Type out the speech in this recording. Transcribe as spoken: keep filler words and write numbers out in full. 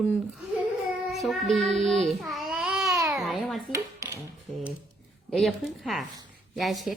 โชคดี ไหนเอามาสิโอเค เดี๋ยวอย่าพึ่งค่ะ ยายเช็ค